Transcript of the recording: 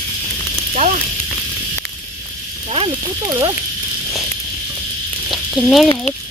Đó đó, mình cút tôi nữa. Thì mẹ lấy.